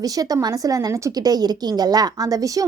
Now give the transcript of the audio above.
விஷயத்த மனசுல நினைச்சுக்கிட்டே இருக்கீங்கல்ல, அந்த விஷயம்.